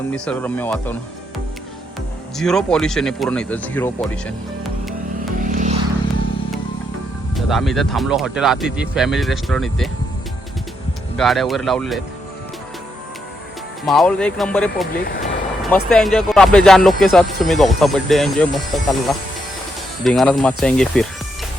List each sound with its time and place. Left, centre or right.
0.1 s speech: centre
2.4 s speech: centre
4.6 s music: centre
5.4 s vehicle: right
7.3 s speech: centre
11.2 s speech: centre
13.8 s speech: centre
14.8 s speech: left
15.7 s speech: centre